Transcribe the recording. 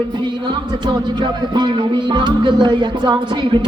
เป็นพี่น้องจะโทษที่ครับคือพี่มามีน้องก็เลยอยากจองที่เป็น